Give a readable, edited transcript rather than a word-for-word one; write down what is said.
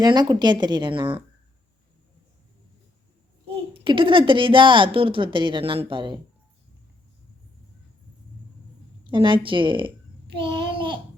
இல்லைன்னா குட்டியாக தெரியுறேனா? கிட்டத்தில் தெரியுதா, தூரத்தில் தெரியுறேன்னான்னு பாரு. என்னாச்சு? வேலை.